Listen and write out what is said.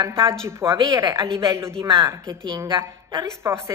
Vantaggi può avere a livello di marketing? La risposta